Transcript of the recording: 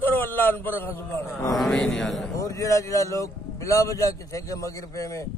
کرو، اللہ ان پر غضب آنے۔ آمین یا اللہ۔ اور جیڑا جیڑا لوگ بلا وجہ کسے کے مگر پے میں۔